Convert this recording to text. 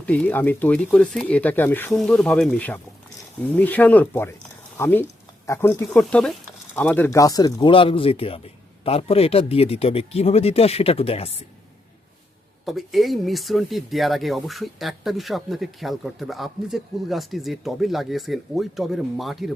আমি তৈরি করেছি, এটাকে আমি সুন্দরভাবে মিশাবো। মিশানোর পরে আমি এখন কি করতে হবে, আমাদের গাছের গোড়ার যেতে হবে, তারপরে এটা দিয়ে দিতে হবে। কিভাবে দিতে হয় সেটা একটু দেখাচ্ছি। তবে এই মিশ্রণটি দেওয়ার আগে অবশ্যই একটা বিষয় আপনাকে খেয়াল করতে হবে, আপনি যে কুল গাছটি যে টবে লাগিয়েছেন ওই টবের মাটির